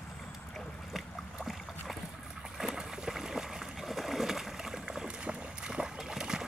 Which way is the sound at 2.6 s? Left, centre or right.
Centre.